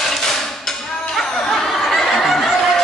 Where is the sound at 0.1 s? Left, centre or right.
Centre.